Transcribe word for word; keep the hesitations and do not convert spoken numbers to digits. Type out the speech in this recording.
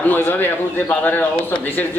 ওইভাবে এখন যে বাজারের অবস্থা, দেশের যে।